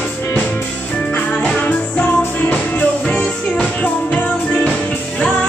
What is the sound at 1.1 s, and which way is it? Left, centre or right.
Music, left.